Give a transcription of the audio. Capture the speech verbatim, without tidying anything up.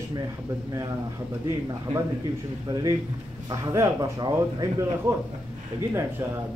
מהחבדים, מהחבדניקים שמתפללים אחרי ארבע שעות עם ברכות. תגיד להם שה...